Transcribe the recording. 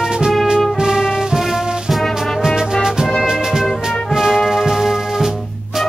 (no speech)